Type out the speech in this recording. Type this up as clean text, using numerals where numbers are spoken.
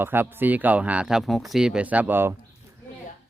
ครับ495/64ไปซับเอา